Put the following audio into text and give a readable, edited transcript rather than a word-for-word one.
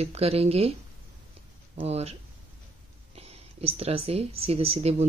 करेंगे और इस तरह से सीधे सीधे बुन।